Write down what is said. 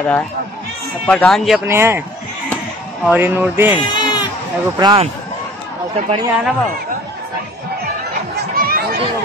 रहा है। प्रधान जी अपने हैं और ये नूरदीन गुफरान और सब बढ़िया है ना बाबू।